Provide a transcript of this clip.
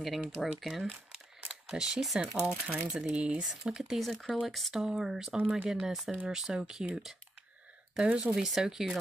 Getting broken. But she sent all kinds of these. Look at these acrylic stars. Oh my goodness, those are so cute. Those will be so cute.